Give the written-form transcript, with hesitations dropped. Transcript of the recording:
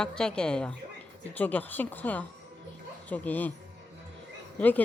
짝짝이에요. 이쪽이 훨씬 커요. 이쪽이 이렇게.